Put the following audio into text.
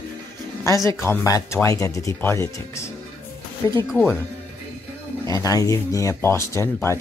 As a combat to identity politics. Pretty cool. And I live near Boston, but